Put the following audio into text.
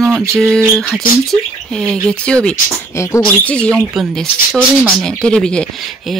の18日、月曜日、午後1時4分です。ちょうど今ね、テレビで、